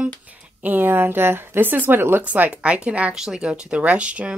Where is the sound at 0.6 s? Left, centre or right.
Right.